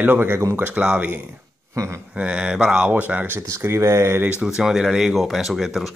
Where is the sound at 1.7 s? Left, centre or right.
Right.